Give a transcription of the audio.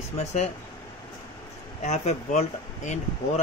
इसमें से यहाँ पे बोल्ट एंड हो रहा।